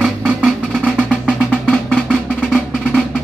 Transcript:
(no speech)